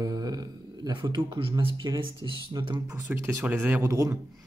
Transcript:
La photo que je m'inspirais, c'était notamment pour ceux qui étaient sur les aérodromes.